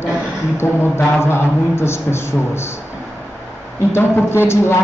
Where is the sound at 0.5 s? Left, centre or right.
Left.